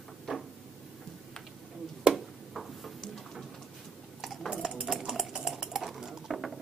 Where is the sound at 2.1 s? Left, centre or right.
Centre.